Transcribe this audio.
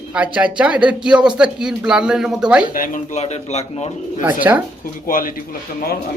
আচ্ছা আচ্ছা, এটার কি অবস্থা, কি ব্লাড লাইনের মধ্যে ভাই? ডায়মন্ড ব্লাডের ব্ল্যাক নর। আচ্ছা। খুবই কোয়ালিটিফুল একটা নর। আমি।